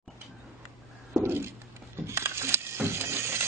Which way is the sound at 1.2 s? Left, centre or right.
Right.